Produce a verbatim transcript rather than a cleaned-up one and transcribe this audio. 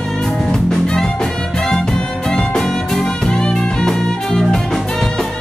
(no speech)